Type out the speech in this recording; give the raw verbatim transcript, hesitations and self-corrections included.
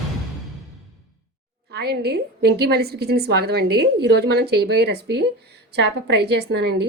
Hi అండి, వెంకీ మల్లీశ్వరి కిచెన్కి స్వాగతం అండి. ఈరోజు మనం చేయబోయే రెసిపీ చేప ఫ్రై చేస్తున్నానండి.